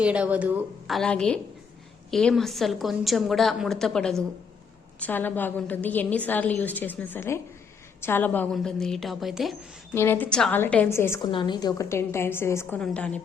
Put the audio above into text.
అవ్వదు, అలాగే ఏం అస్సలు కొంచెం కూడా ముడత పడదు. చాలా బాగుంటుంది. ఎన్నిసార్లు యూస్ చేసినా సరే చాలా బాగుంటుంది ఈ టాప్ అయితే. నేనైతే చాలా టైమ్స్ వేసుకున్నాను. ఇది ఒక 10 టైమ్స్ వేసుకొని ఉంటాను.